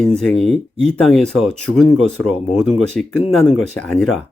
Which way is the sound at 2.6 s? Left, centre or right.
Centre.